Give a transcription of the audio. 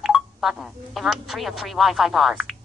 Button. 3 of 3 Wi-Fi bars.